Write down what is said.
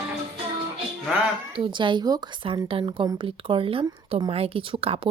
না। তো যাই হোক, স্নান টান কমপ্লিট করলাম। তো মায়ে কিছু কাপড়।